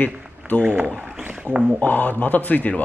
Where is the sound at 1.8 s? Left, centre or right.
Left.